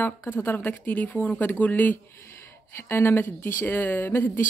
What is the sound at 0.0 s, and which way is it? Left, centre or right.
Speech, left.